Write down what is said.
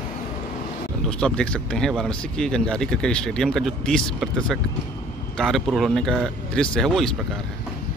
दोस्तों आप देख सकते हैं वाराणसी की गंजारी क्रिकेट स्टेडियम का जो 30% कार्य पूर्ण होने का दृश्य है वो इस प्रकार है।